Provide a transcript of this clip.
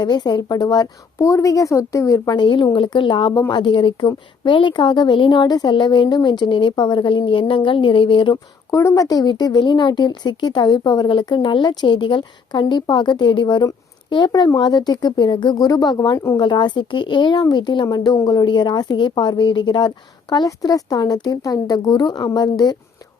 செயல்படுவார். பூர்வீக சொத்து விற்பனையில் உங்களுக்கு லாபம் அதிகரிக்கும். வேலைக்காக வெளிநாடு செல்ல வேண்டும் என்று நினைப்பவர்களின் எண்ணங்கள் நிறைவேறும். குடும்பத்தை விட்டு வெளிநாட்டில் சிக்கி தவிப்பவர்களுக்கு நல்ல செய்திகள் கண்டிப்பாக தேடி வரும். ஏப்ரல் மாதத்திற்கு பிறகு குரு பகவான் உங்கள் ராசிக்கு 7ஆம் வீட்டில் அமர்ந்து உங்களுடைய ராசியை பார்வையிடுகிறார். கலஸ்திரஸ்தானத்தில் தந்த குரு அமர்ந்து